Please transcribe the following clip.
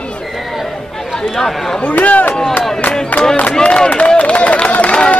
Muy bien. Bien, bien.